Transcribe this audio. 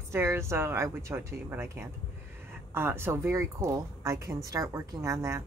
Upstairs, so I would show it to you, but I can't. So very cool. I can start working on that.